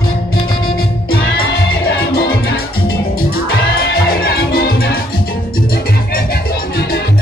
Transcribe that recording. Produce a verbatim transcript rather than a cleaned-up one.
Ay, Ramona, ay, Ramona, porque te son.